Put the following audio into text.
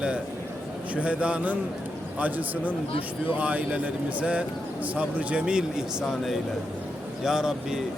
Şühedanın acısının düştüğü ailelerimize sabrı cemil ihsan eyle. Ya Rabbi.